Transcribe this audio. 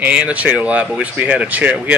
And the Chaeto lot, but we had a chair. We